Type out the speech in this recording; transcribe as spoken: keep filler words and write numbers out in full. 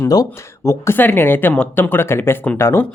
ఒక్కసారి నేనైతే మొత్తం కూడా కలిపేసుకుంటాను.